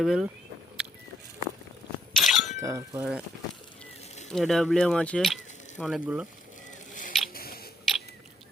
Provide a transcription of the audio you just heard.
Level. তারপরে AWM আছে অনেকগুলো।